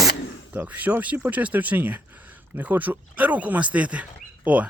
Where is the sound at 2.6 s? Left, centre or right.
Right.